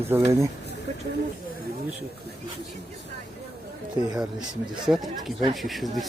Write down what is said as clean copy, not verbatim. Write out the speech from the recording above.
Зелені. Дрібніший, крупніший 70. Цей гарний 70, такий менший 60.